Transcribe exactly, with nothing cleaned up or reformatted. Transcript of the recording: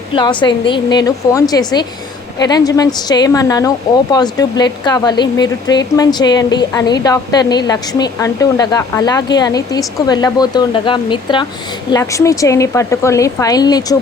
Loss అయింది, నేను phone చేసి అరేంజ్మెంట్స్ చేయమన్నాను, O positive blood కావాలి, మీరు ట్రీట్మెంట్ చేయండి అని డాక్టర్ని లక్ష్మి అంటూ ఉండగా అలాగే అని తీసుకువెళ్ళబోతూ ఉండగా మిత్ర లక్ష్మి చేయిని పట్టుకొని ఫైల్ని చూ.